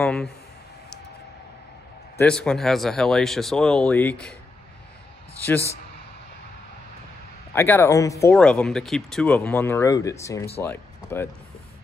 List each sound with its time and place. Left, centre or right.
0.0 s a sound: centre
2.1 s speech: centre
7.5 s speech: centre